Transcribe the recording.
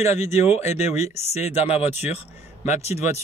La vidéo, eh bien oui, c'est dans ma voiture, ma petite voiture.